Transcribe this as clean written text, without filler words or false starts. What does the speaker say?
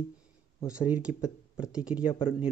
और शरीर की प्रतिक्रिया पर।